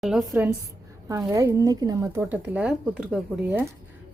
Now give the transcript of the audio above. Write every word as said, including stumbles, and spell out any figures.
Hello friends, நாங்கள் இன்றைக்கி நம்ம தோட்டத்தில் பூத்திருக்கக்கூடிய.